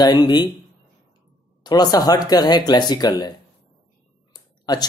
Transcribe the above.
Design भी थोड़ा सा हट कर है, क्लासिकल है। अच्छा।